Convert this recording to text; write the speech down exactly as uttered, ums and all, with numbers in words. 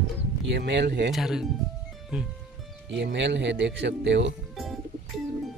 ये मेल है, ये मेल है, देख सकते हो।